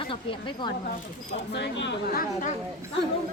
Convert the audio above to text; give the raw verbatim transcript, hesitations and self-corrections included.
ข้าวเปียกไปก่อน